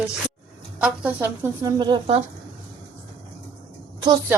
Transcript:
Arkadaşlar bugün sizinle beraber tost.